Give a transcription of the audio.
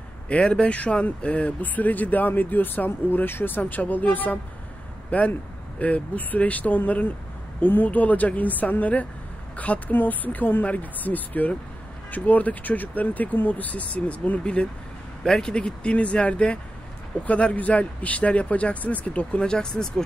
Eğer ben şu an bu süreci devam ediyorsam, uğraşıyorsam, çabalıyorsam ben bu süreçte onların umudu olacak insanları katkım olsun ki onlar gitsin istiyorum. Çünkü oradaki çocukların tek umudu sizsiniz. Bunu bilin. Belki de gittiğiniz yerde o kadar güzel işler yapacaksınız ki, dokunacaksınız ki o